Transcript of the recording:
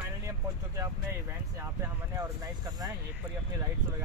Finally हम पहुंच चुके हैं अपने इवेंट्स। यहाँ पे हमने ऑर्गेनाइज करना है, यहीं पर ही अपनी राइड्स वगैरह।